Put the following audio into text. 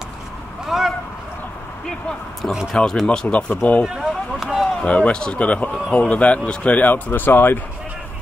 Oh, Carl's been muscled off the ball. West has got a hold of that and just cleared it out to the side.